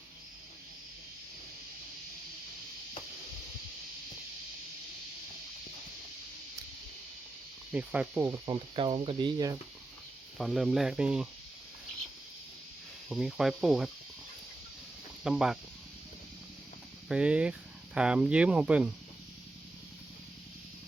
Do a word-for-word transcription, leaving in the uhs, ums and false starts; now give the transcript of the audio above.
มีควายปูเป็นของตะเกามันก็ดีครับ ตอนเริ่มแรกนี่ ผมมีควายปูครับ ลำบาก ไปถามยืมของเปิ้น